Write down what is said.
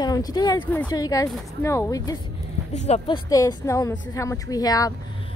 And today I just want to show you guys the snow. This is our first day of snow, and this is how much we have.